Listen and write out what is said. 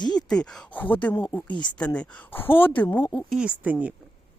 Діти, ходимо у істини, ходимо у істині.